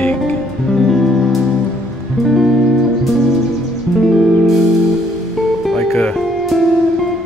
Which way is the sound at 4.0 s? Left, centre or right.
Centre.